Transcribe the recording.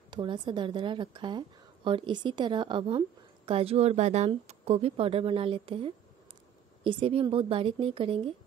थोड़ा सा दरदरा रखा है। और इसी तरह अब हम काजू और बादाम को भी पाउडर बना लेते हैं। इसे भी हम बहुत बारीक नहीं करेंगे।